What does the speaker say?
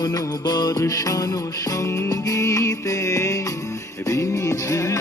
বর্ষণ সঙ্গীতে রিমিঝিম।